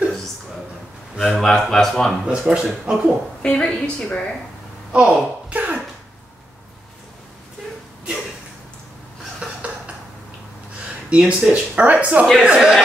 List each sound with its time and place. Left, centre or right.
1.1 s a man's voice: centre
1.4 s speech: centre
2.5 s speech: centre
3.4 s speech: centre
4.9 s a sound: right
9.4 s a sound: right
11.1 s speech: centre
12.4 s speech: centre